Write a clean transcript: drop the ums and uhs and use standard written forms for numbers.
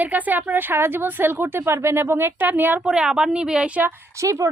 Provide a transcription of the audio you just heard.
এর কাছে আপনারা সারা জীবন সেল করতে পারবেন এবং একটা নেওয়ার পরে আবার নিবে আইসা সেই।